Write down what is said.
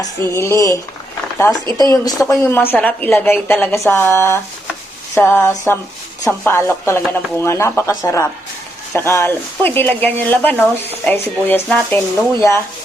Sili. Tapos ito yung gusto ko yung masarap ilagay talaga sa sampalok talaga na bunga. Napakasarap. Tsaka pwede lagyan yung labanos, ay sibuyas natin, luya.